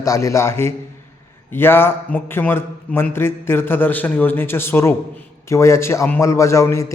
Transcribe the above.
आलेला आहे. या मुख्यमंत्री तीर्थदर्शन योजनेचे स्वरूप किंवा याची अंमलबजावणी.